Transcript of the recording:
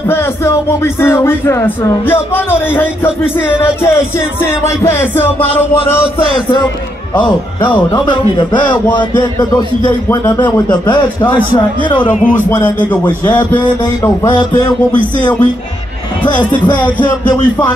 Past them when we see him, we cash him. Yup, I know they hate cause we seeing that cash in, seeing right past him. I don't wanna assess him. Oh, no, don't make me the bad one. Then negotiate when the man with the badge comes. That's right. You know the rules when that nigga was yapping. Ain't no rapping when we see him, we plastic bag him, then we find.